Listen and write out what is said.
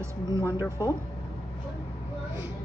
It's wonderful.